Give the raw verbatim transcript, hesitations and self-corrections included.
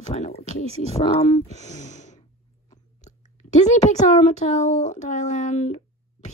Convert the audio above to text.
Find out what Casey's from. Disney, Pixar, Mattel, Thailand.